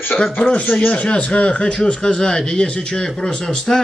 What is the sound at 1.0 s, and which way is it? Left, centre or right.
Speech, left.